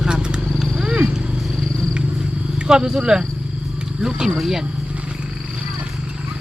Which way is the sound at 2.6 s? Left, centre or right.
Right.